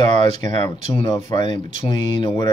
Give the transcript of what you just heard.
Guys can have a tune-up fight in between or whatever.